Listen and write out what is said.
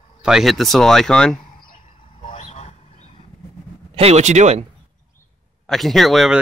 If I hit this little icon, hey, what you doing? I can hear it way over